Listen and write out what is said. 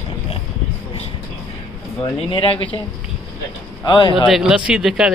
बोल ही नहीं रहा कुछ। वो देख लस्सी दिखा।